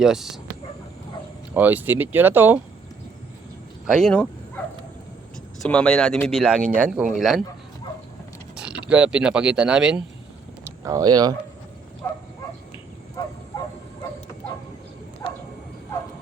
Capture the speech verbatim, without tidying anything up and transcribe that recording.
Diyos. O, estimate nyo na to. Ayun, oh. So, mamaya natin bibilangin yan kung ilan. Kaya pinapakita namin. O, ayun, oh.